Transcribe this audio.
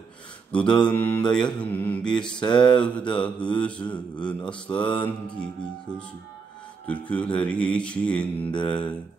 Dudağında yarım bir sevda hüzün, aslan gibi gözü türküler içinde.